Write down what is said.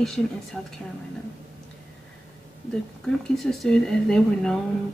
In South Carolina. The Grimke sisters, as they were known,